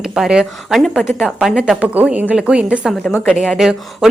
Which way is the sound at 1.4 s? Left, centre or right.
Centre.